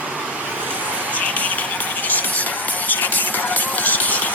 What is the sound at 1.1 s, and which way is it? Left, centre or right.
Music, left.